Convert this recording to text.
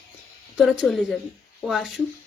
তোরা চলে যাবি, ও আসুক।